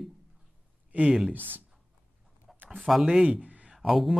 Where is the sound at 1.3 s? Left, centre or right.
Right.